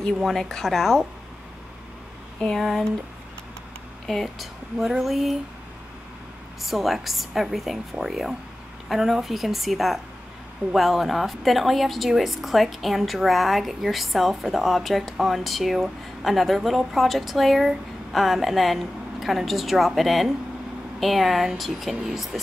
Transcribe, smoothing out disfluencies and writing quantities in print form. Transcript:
You want to cut out, and it literally selects everything for you. I don't know if you can see that well enough. Then all you have to do is click and drag yourself or the object onto another little project layer, and then kind of just drop it in, and you can use the